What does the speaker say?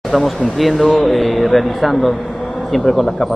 Estamos cumpliendo, realizando siempre con las capacidades.